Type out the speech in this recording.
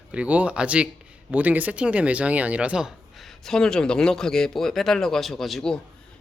그리고 아직 모든 게 세팅된 매장이 아니라서 선을 좀 넉넉하게 빼달라고 하셔가지고.